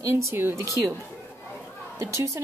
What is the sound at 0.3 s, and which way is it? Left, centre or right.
Speech, right.